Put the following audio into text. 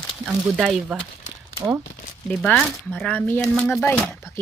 Ang Godiva. Oh, 'di ba? Marami yan, mga bay.